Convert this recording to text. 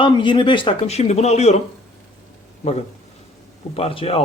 Tam 25 taktım. Şimdi bunu alıyorum. Bakın. Bu parçayı aldım.